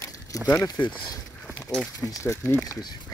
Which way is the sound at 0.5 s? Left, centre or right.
Left.